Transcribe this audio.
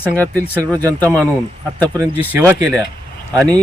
संघातील सर्व जनता मानून आत्तापर्यंत जी सेवा केल्या आणि.